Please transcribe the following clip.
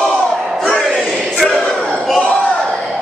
3, 2, 1.